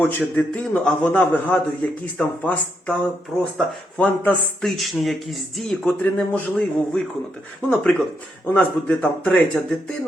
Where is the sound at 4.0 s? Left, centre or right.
Left.